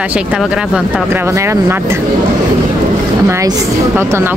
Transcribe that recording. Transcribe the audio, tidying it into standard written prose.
Achei que tava gravando, era nada. Mas voltando ao